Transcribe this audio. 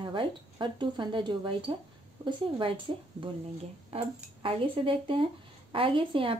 White और 2 फंदा जो वाइट है उसे वाइट से बुन लेंगे। अब आगे से देखते हैं। आगे से यहाँ।